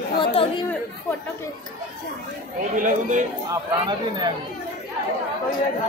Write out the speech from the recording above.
वो तो की फोटो क्लिक। वो भी लगा। हाँ, पुराना भी नया भी।